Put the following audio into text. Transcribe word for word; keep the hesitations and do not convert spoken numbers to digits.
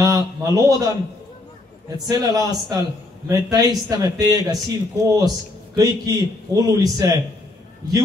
Ja ma loodan, et sellel aastal me tähistame teiega siin koos kõiki olulise.